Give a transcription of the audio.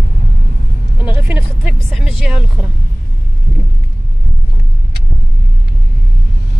أنا غير في نفس الطريق بصح من الجهة الأخرى.